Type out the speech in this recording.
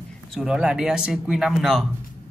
Dù đó là DAC Q5N.